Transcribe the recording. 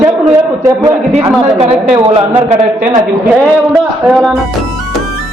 చెప్పు, నువ్వు చెప్పు, చెప్పు వానికి తీసి మాట్లాడు. అందరు కరెక్టే, వాళ్ళు అందరు కరెక్టే నాకు. ఏ ఉండు, ఎవరన్నా.